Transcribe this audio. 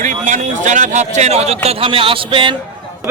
গরিব মানুষ যারা ভাবছেন অযোধ্যা ধামে আসবেন।